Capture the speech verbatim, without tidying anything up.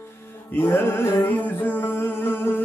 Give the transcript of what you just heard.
Yeryüzü.